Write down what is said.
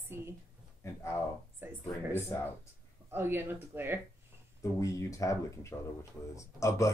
See. And I'll bring this out. Again with the glare. The Wii U tablet controller, which was a